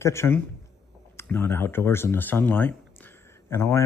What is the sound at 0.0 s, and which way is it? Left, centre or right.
Speech, centre.